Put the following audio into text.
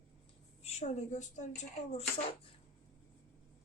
Şöyle gösterecek olursak.